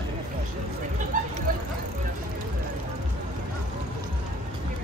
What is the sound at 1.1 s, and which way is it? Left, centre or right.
Vehicle, right.